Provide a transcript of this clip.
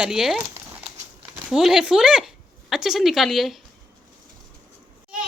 निकालिए। फूल है, फूल है, अच्छे से निकालिए।